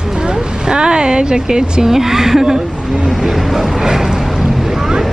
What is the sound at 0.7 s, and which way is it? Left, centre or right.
Speech, right.